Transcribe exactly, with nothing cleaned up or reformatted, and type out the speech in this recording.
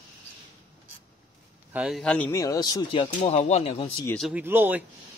它它里面有那个塑胶，那么它换了东西也是会漏诶。